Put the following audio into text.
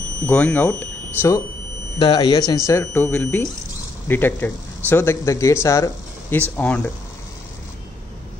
Going out, so the IR sensor 2 will be detected. So the gates are is on.